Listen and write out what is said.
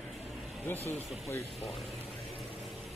This is the place for it.